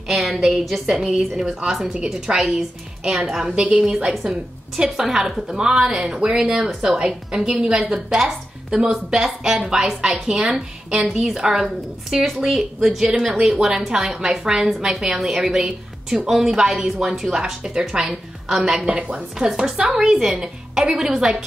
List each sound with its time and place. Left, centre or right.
0.1 s a woman's voice: centre
18.9 s a woman's voice: right
19.3 s a woman's voice: centre